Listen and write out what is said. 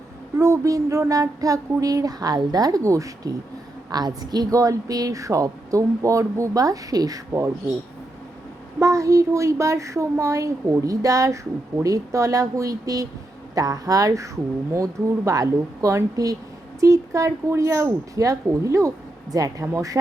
রবীন্দ্রনাথ ঠাকুরের হালদার গোষ্ঠী। আজকে গল্পের সপ্তম পর্ব বা শেষ পর্ব। বাহির হইবার সময় হরিদাস উপরের তলা হইতে তাহার সুমধুর বালক কণ্ঠে চিৎকার করিয়া উঠিয়া কহিল, জ্যাঠামশাই।